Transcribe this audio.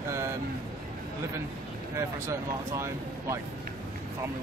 Living here for a certain amount of time, like family.